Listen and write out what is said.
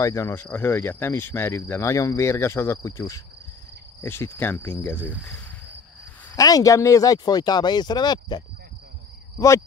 Tulajdonos, a hölgyet nem ismerjük, de nagyon vérges az a kutyus, és itt kempingezők. Engem néz egyfolytában, észrevetted? Vagy